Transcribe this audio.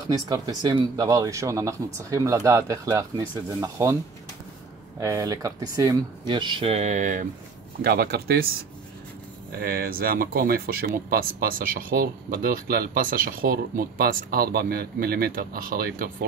להכניס כרטיסים, דבר ראשון, אנחנו צריכים לדעת איך להכניס את זה נכון. לכרטיסים יש גב הכרטיס, זה המקום איפה שמודפס פס השחור. בדרך כלל פס השחור מודפס 4 מילימטר אחרי.